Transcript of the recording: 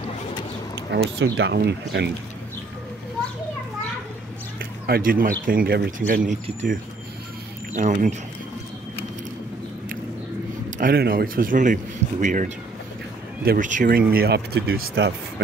I was so down and I did my thing, everything I need to do. And I don't know, it was really weird. They were cheering me up to do stuff.